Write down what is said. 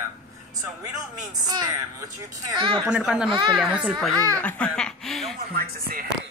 So we don't mean spam, which you can. Les voy a poner cuando nos peleamos el pollo y yo. But no one likes to say, hey,